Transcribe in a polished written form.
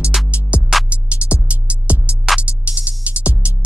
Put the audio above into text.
(no speech)